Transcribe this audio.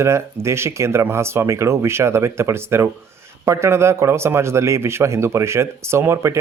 ದೇಶಿಕೇಂದ್ರ ಮಹಾಸ್ವಾಮಿಗಳು ವಿಷಾದ ವ್ಯಕ್ತಪಡಿಸಿದರು. ಪಟ್ಟಣದ ಕೊಡವ ಸಮಾಜದಲ್ಲಿ ವಿಶ್ವ ಹಿಂದೂ ಪರಿಷತ್, ಸೋಮವಾರಪೇಟೆ.